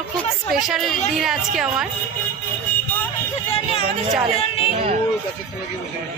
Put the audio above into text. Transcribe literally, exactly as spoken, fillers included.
খুব স্পেশাল দিন আজকে আমার। চলো।